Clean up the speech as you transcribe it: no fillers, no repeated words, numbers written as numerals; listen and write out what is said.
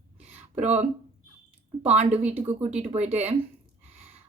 அப்புறம் பாண்டு வீட்டுக்கு கூட்டிகிட்டு போயிட்டு.